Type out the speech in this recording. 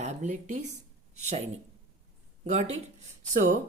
Tablet is shiny. Got it? So